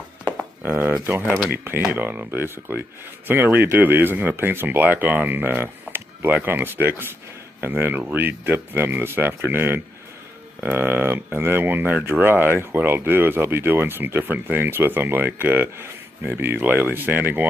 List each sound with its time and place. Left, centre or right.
0.6 s speech: right
0.9 s speech: right